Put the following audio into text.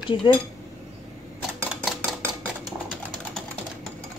चीज़ें।